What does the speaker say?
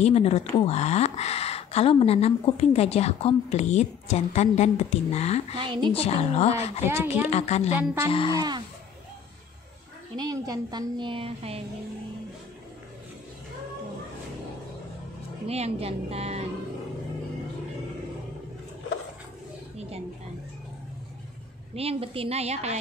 Menurut Uwa, kalau menanam kuping gajah komplit, jantan dan betina, nah, ini insya Allah rezeki akan lancar. Ini yang jantannya kayak gini. Tuh. Ini yang jantan. Ini jantan. Ini yang betina ya, kayak.